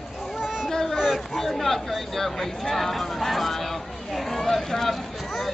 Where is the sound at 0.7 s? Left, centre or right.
Centre.